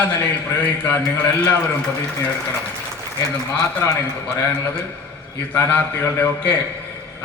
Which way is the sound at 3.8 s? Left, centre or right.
Left.